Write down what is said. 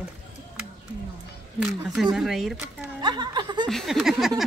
No. Hacerme reír, por favor.